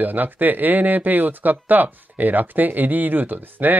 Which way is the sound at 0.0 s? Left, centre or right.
Right.